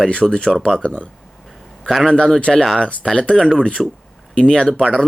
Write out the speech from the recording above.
പരിശോധിച്ച് ഉറപ്പാക്കുന്നത്. കാരണം എന്താണെന്ന് വെച്ചാൽ ആ സ്ഥലത്ത് കണ്ടുപിടിച്ചു, ഇനി അത് പടർന്നു.